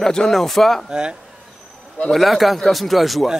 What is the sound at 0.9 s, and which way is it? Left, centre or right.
Speech, centre.